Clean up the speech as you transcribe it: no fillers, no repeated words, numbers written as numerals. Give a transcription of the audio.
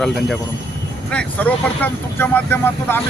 त्यांच्याकडून? नाही, सर्वप्रथम तुमच्या माध्यमातून आम्ही.